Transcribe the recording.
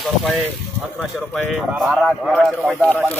रुपये, 1100 रुपये, 12, 13, 14, 15.